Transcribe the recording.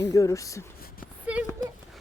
Görürsün. Şimdi.